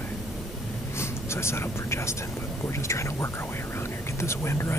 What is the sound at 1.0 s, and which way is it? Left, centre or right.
Speech, left.